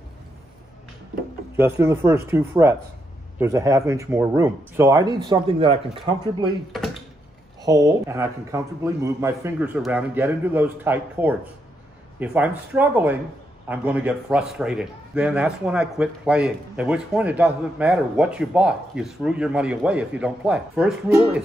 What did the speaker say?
Just in the first two frets, there's a half inch more room. So I need something that I can comfortably hold and I can comfortably move my fingers around and get into those tight chords. If I'm struggling, I'm going to get frustrated. Then that's when I quit playing. At which point it doesn't matter what you bought. You threw your money away if you don't play. First rule is